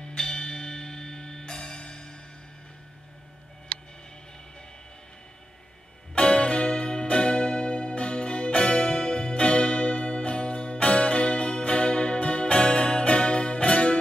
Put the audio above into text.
(no speech)